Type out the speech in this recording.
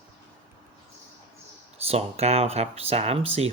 29ครับ3 4